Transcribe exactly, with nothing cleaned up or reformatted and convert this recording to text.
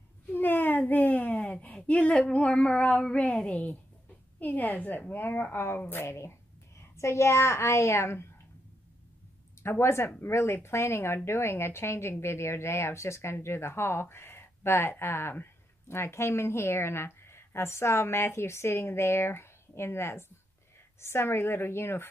Now then, you look warmer already. He does look warmer already. So yeah, I um, I wasn't really planning on doing a changing video today. I was just gonna do the haul. But um, I came in here and I, I saw Matthew sitting there in that summery little uniform.